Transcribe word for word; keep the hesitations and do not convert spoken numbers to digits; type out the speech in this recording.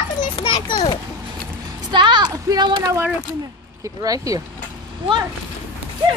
Open this back up. Stop. We don't want no water up in there. Keep it right here. Water.